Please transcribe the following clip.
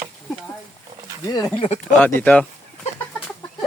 Di na nagluto. Oh, dito.